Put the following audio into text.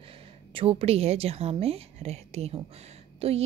झोपड़ी है जहाँ मैं रहती हूँ। तो ये।